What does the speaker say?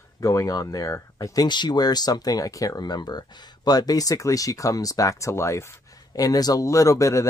going on there. I think she wears something, I can't remember. But basically she comes back to life, and there's a little bit of